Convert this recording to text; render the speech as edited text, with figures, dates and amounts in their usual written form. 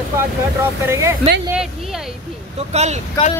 इसको आज घर ड्रॉप करेंगे। मैं लेट ही आई थी। तो कल।